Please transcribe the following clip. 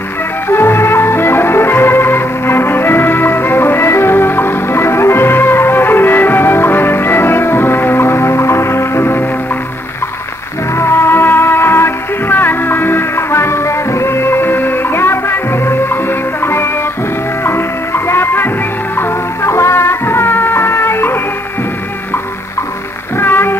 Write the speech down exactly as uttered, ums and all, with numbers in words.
ยอดที่วัน วันเดรี ยาพันนีสเลทิวยาพันนิสวาไทย ไร